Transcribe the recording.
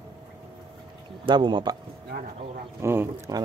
Dabo ma, Pak. Ngana.